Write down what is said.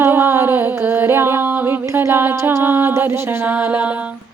वारकऱ्या विठ्ठलाच्या दर्शनाला.